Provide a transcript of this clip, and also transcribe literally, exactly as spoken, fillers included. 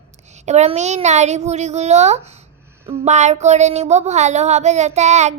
এবার আমি নাড়ি ভুড়িগুলো বার করে নিব ভালোভাবে, যাতে এক।